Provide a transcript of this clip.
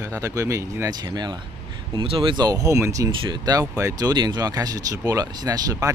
和她的闺蜜已经在前面了，我们这回走后门进去，待会9点钟要开始直播了，现在是8。